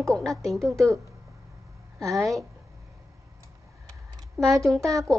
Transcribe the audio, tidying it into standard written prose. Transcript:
Cũng đặt tính tương tự. Đấy. Và chúng ta cũng